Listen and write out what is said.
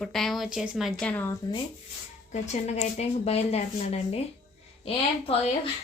ఇప్పుడు టైం వచ్చేసి మధ్యాహ్నం అవుతుంది. ఇంకా చిన్నగా అయితే ఇంక బయలుదేరుతున్నాడండి. ఏం పోయే.